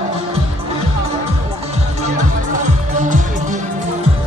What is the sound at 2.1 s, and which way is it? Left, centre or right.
Music, centre.